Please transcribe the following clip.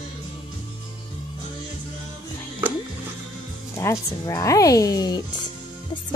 That's right. This